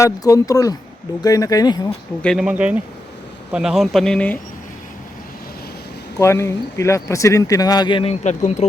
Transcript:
Flood control. Dugay na kay ni, oh. Dugay naman kay ni. Panahon pa ni kuan pila presidente nangagi ning flood control.